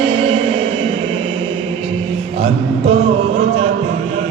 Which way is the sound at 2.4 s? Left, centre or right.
Right.